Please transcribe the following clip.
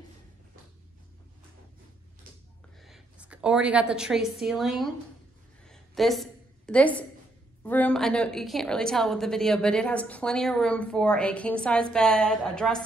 It's already got the tray ceiling. This room, I know you can't really tell with the video, but it has plenty of room for a king size bed, a dresser.